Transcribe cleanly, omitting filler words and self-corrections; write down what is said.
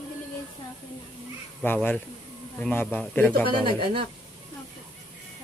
Binigay sa akin na ano. Bawal. Yung mga Dito ka na pinagbabawal. nag-anak. Opo.